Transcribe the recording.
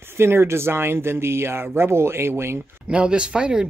Thinner design than the Rebel A-Wing. Now, this fighter